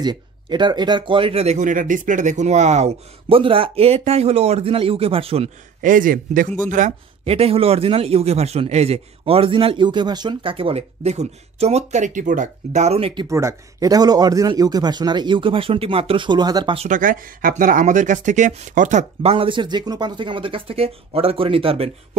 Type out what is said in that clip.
যে এটার কোয়ালিটিটা দেখুন, এটার ডিসপ্লেটা দেখুন, ওয়াও বন্ধুরা, এটাই হলো original UK version. এই যে দেখুন বন্ধুরা, এটাই হলো original UK version. এই যে original UK version কাকে বলে দেখুন, চমৎকার একটি প্রোডাক্ট, দারুণ একটি প্রোডাক্ট। এটা হলো original UK version. আর ইউকে ভার্সনটি মাত্র 16,500 টাকায় আপনারা আমাদের কাছ থেকে, অর্থাৎ বাংলাদেশের যে কোনো প্রান্ত থেকে আমাদের কাছ থেকে অর্ডার করে নিতে পারবেন।